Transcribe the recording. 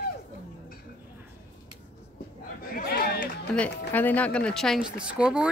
Are they not going to change the scoreboard?